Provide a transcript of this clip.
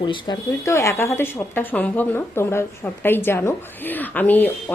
পরিষ্কার করি। তো একা হাতে সবটা সম্ভব না, তোমরা সবটাই জানো। আমি।